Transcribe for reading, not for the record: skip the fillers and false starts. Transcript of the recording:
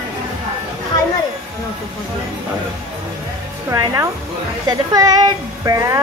Right now, set the food, bro.